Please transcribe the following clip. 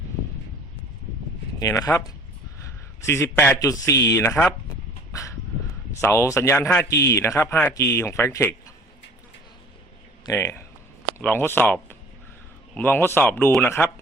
นี่นะครับ 48.4 นะครับ เสาสัญญาณ 5G นะครับ 5G ของ f r a n k Tech นี่ ลองทดสอบ ผมลองทดสอบดูนะครับ